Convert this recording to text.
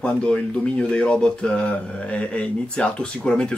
Quando il dominio dei robot è iniziato, sicuramente.